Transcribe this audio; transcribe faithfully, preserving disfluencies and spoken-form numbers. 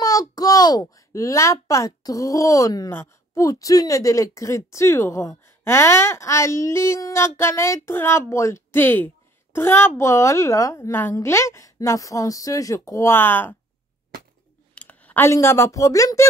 Moko la patronne Poutine de l'écriture, hein? Alingaka na ye trouble te. Trouble na anglais, na français je crois alingaka baproblème te.